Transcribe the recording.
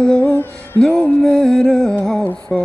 No matter how far.